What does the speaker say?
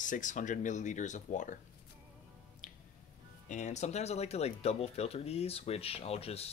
600 milliliters of water. And sometimes I like to like double filter these, which I'll just